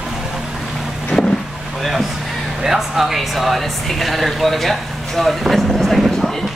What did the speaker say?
What else? What else? Okay, so let's take another photograph. So just like what you did.